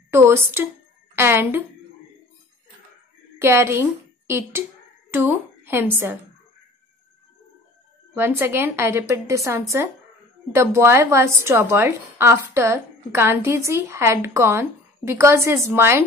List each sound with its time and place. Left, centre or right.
0.1 s a woman's voice: centre
3.3 s a woman's voice: centre
8.1 s a woman's voice: centre